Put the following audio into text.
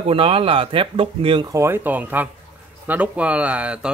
Của nó là thép đúc nghiêng khói toàn thân. Nó đúc là tới.